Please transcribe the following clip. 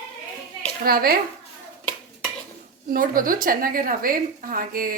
ರವೆ ನೋಡ್ಬೋದು, ಚೆನ್ನಾಗಿ ರವೆ ಹಾಗೆ.